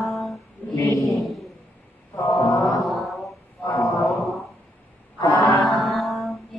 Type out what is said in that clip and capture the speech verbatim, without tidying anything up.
弥陀佛，阿。